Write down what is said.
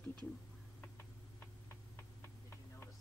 52. Did you notice?